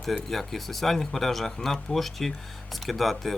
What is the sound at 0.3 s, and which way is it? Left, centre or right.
Speech, centre.